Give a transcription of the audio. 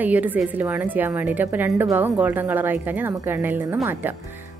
ഈ ഒരു സൈസിൽ വേണം ചെയ്യാൻ വേണ്ടിയിട്ട്. അപ്പോൾ രണ്ട് ഭാഗം ഗോൾഡൻ കളറായി കഴിഞ്ഞാൽ നമുക്ക് എണ്ണയിൽ നിന്ന് മാറ്റാം.